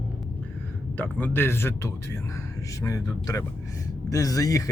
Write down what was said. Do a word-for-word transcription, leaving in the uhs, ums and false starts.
Так, ну десь же тут він. Що мені тут треба? Десь заїхати.